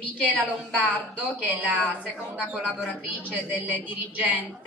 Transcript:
Michela Lombardo, che è la seconda collaboratrice del dirigente.